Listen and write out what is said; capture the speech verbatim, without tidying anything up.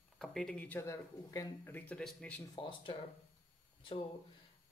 competing each other who can reach the destination faster. So.